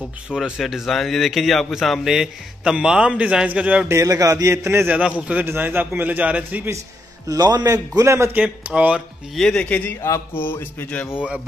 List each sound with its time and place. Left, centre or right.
0.3 s a man's voice: centre
3.9 s a man's voice: right
4.8 s a man's voice: centre
5.5 s a man's voice: right
7.2 s a man's voice: right
8.4 s a man's voice: centre
9.3 s speech: centre
9.7 s speech: centre
10.0 s mantra: left
10.4 s speech: left